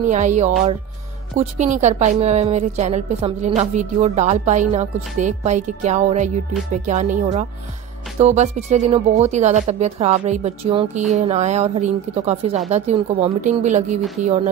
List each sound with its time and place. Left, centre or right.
0.0 s speech: right